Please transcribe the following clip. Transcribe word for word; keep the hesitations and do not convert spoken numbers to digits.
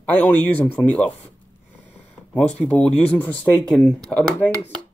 I only use them for meatloaf. Most people would use them for steak and other things.